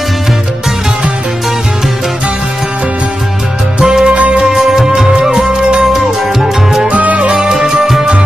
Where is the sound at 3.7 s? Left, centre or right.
Right.